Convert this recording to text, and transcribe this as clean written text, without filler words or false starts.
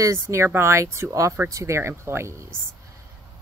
Nearby to offer to their employees.